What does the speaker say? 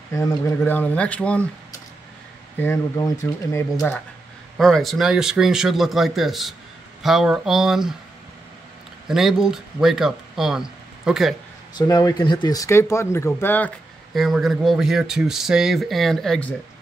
And then we're going to go down to the next one, and we're going to enable that. All right, so now your screen should look like this. Power on, enabled, wake up on. Okay, so now we can hit the escape button to go back, and we're going to go over here to save and exit.